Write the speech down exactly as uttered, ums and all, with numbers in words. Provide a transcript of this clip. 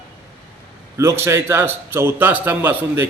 लोकशाहीचा चौथा स्तंभ असून देखील.